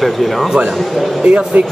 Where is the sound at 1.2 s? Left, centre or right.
Right.